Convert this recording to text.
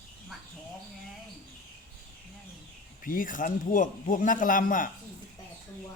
หมัดท้องไง นั่น ผีขันพวกนักรำอ่ะ 48 ตัว